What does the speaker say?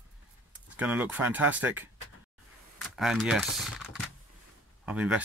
It's going to look fantastic. And yes, I've invested.